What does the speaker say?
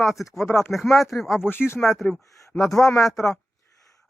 Квадратних метрів або 6 метрів на 2 метра.